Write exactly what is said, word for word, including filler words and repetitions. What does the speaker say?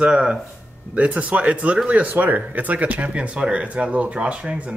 Uh, it's a sweat. It's literally a sweater. It's like a Champion sweater. It's got little drawstrings and.